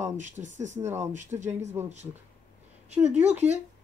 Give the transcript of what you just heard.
Almıştır, sitesinden almıştır Cengiz Balıkçılık. Şimdi diyor ki